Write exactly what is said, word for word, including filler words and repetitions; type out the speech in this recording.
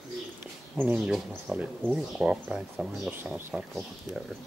Monin juhlasali ulkoapäin sama, jossa on sarkofagi ja.